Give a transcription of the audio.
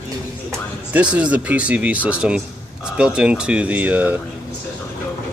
This is the PCV system. It's built into the